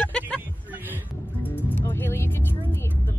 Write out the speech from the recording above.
Oh, Haley, you can turn the